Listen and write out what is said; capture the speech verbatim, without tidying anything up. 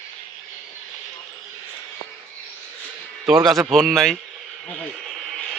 তোমার কাছে ফোন নাই? হ্যাঁ ভাই।